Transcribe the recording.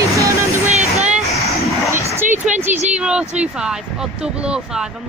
Turn on the wave there. It's 220.025 or 005, I'm